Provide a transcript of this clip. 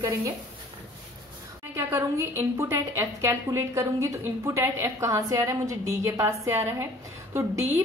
करेंगे। मैं क्या करूंगी, input eight F calculate करूंगी। तो input eight F कहां से आ रहा है, मुझे डी के पास से आ रहा है। तो डी।